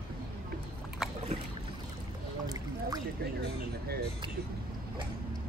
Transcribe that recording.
One keeps kicking the one in the head.